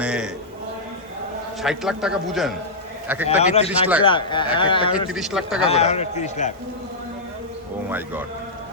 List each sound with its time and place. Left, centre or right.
0.0 s a sound: centre
1.6 s a man's voice: centre
3.2 s a man's voice: centre
3.7 s a man's voice: centre
4.0 s a man's voice: centre
5.0 s a man's voice: centre
5.6 s a man's voice: centre
7.9 s a man's voice: centre